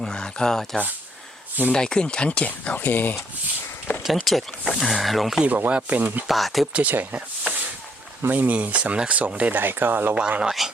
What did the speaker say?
มาก็จะ มีบันไดขึ้นชั้น7โอเค ชั้น7หลวงพี่บอกว่าเป็นป่าทึบเฉยๆนะ ไม่มีสำนักสงฆ์ใดๆก็ระวังหน่อย